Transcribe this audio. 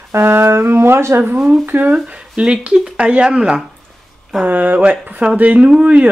Moi, j'avoue que les kits Ayam là, ouais, pour faire des nouilles.